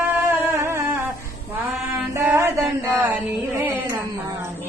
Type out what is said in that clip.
మాండదండ నీవేనమ్మా.